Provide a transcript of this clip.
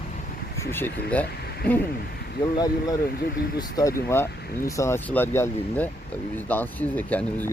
Şu şekilde. Yıllar yıllar önce biz bu stadyuma ünlü sanatçılar geldiğinde, tabii biz dansçıyız ya, kendimizi